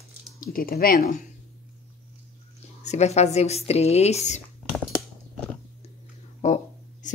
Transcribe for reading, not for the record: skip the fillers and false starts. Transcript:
Aqui, tá vendo? Você vai fazer os três. Ó.